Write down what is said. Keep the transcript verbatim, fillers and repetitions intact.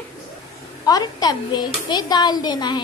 और तवे पे डाल देना है।